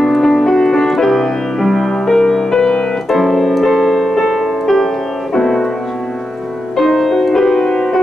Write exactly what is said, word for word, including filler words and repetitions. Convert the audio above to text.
(no speech)